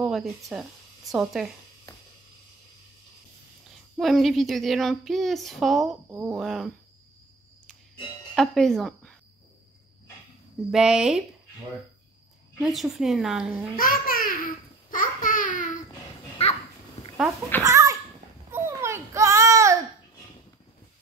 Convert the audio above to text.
غادي تصوتيه. المهم les vidéos ديالهم peaceful و apaisant. Babe. Ouais. ما تشوف لينا. بابا بابا بابا. Oh my God.